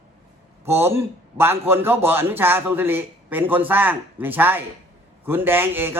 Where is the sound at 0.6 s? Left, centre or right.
Centre.